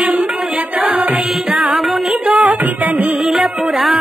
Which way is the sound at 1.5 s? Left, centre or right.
Centre.